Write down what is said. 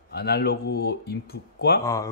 아날로그 인풋과